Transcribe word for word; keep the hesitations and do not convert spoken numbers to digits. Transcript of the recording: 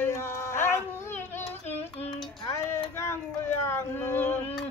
Anyị ga-aṅụ ya aṅụ.